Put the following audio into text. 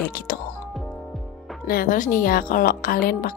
gitu. Nah, terus nih ya, kalau kalian pakai